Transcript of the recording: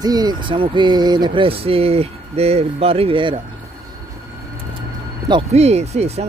Sì, siamo qui nei pressi del Bar Riviera. No, qui sì, siamo.